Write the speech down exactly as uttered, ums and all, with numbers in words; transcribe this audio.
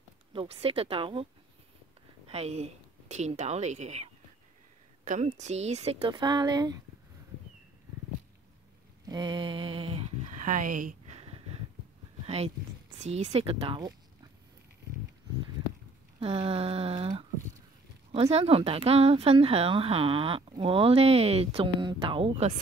綠色嘅豆係甜豆嚟嘅，咁紫色嘅花呢，誒係係紫色嘅豆。誒，我想同大家分享下我呢種豆嘅。